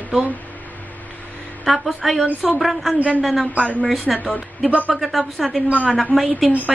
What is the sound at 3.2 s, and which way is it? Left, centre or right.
A woman's voice, centre.